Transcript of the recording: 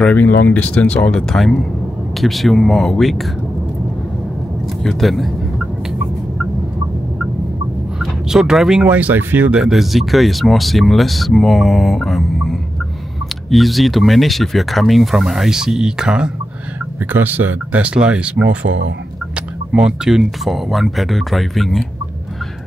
Driving long distance all the time keeps you more awake. U-turn. Okay. So driving wise, I feel that the Zeekr is more seamless, more easy to manage if you're coming from an ICE car, because Tesla is more tuned for one pedal driving.